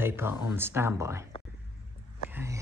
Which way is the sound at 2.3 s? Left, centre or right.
Centre.